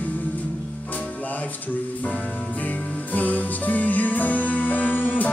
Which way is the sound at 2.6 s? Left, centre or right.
Left.